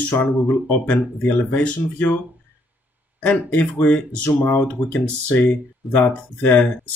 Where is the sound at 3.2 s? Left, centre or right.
Left.